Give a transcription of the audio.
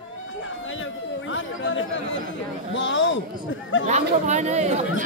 राम्रो भएन है।